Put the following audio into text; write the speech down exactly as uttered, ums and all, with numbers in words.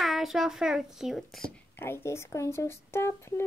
Maar hij is wel very cute. Kijk, deze kan je zo stapelen.